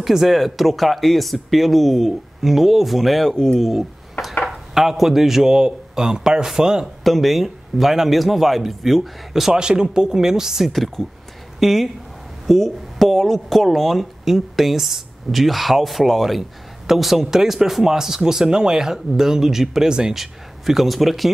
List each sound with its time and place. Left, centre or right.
0.0 s a man's voice: centre
7.0 s speech: centre
9.5 s a man's voice: centre
10.7 s a man's voice: centre
19.9 s speech: right
20.2 s speech: centre